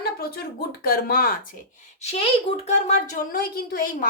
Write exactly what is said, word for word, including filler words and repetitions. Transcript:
না প্রচুর গুড কর্মা আছে, সেই গুড কর্মার জন্যই কিন্তু এই।